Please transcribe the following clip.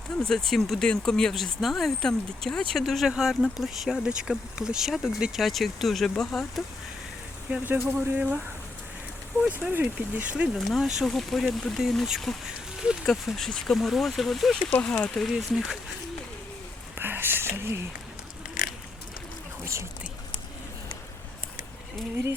Там за цим будинком я вже знаю, там дитяча дуже гарна площадочка, площадок дитячих дуже багато, я вже говорила. Ось ми вже підійшли до нашого поряд будиночку. Тут кафешечка морозиво, дуже багато різних. Пошли. Не хоче йти.